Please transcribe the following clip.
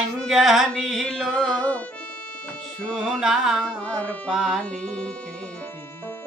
নিল সোনার পানি খেতে।